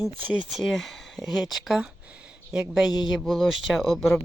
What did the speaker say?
Ці гичка, якби її було ще обробити.